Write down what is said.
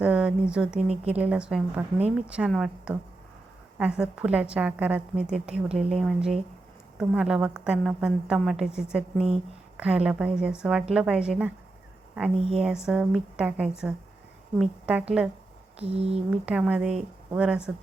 आणि ज्योतीने केलेला स्वयंपाक नेहमीच छान वाटतो. असं फुलाच्या आकारात मी ते ठेवलेले, म्हणजे तुम्हाला बघताना पण टमाट्याची चटणी खायला पाहिजे असं वाटलं पाहिजे ना. आणि हे असं मीठ टाकायचं. मीठ टाकलं की मिठामध्ये वर असं.